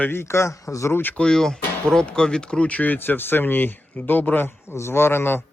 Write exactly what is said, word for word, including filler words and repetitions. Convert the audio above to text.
Війка з ручкою, пробка відкручується, все в ній добре, зварено.